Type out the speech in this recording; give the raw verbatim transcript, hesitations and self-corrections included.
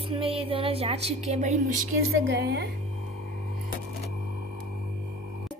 इसमें ये दोनों जा चुके हैं, बड़ी मुश्किल से गए हैं।